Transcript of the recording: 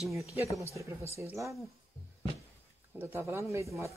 Aqui, ó, que eu mostrei pra vocês lá, né? Quando eu tava lá no meio do mato.